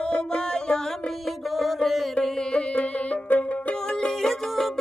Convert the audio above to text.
ভাই আমি গোরে রে। কলি।